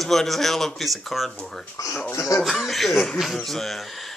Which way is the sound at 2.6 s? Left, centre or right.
Centre.